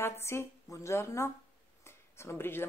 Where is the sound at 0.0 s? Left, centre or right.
Left.